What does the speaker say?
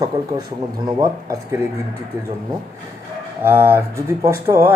সকলকে অসংখ্য ধন্যবাদ আজকের এই দিনটিতে জন্য। আর যদি প্রশ্ন।